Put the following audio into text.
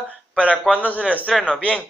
¿Para cuándo es el estreno? Bien.